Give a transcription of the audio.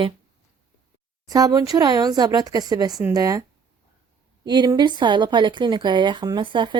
Sabunçu rayon Zabrat qəsəbəsində 21 saylı poliklinikaya yaxın məsafədə.